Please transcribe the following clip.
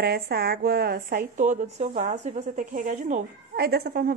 Pra essa água sair toda do seu vaso e você ter que regar de novo. Aí dessa forma